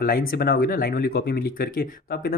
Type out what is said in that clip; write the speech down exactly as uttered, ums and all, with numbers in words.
Line से बनाओगे ना, लाइन वाली कॉपी में लिख करके, तो आपको एकदम।